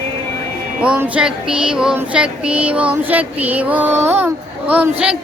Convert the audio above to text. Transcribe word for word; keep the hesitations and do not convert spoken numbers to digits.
Om Shakti Om Shakti Om Shakti Om Om Sakthi.